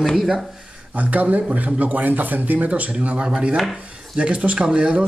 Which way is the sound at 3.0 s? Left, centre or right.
Centre.